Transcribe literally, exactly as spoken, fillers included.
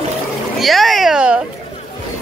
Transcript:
Yeah.